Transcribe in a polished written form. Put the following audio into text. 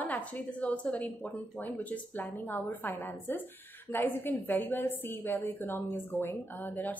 Actually, this is also a very important point, which is planning our finances. Guys, you can very well see where the economy is going. There are